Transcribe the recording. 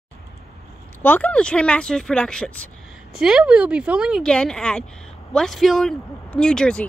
Welcome to Trainmasters Productions. Today we will be filming again at Westfield, New Jersey.